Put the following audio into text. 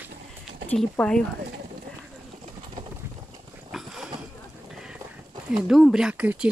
Телепаю. Иду, брякаю.